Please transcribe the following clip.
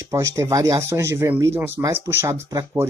Pode ter variações de vermilions mais puxados para cores.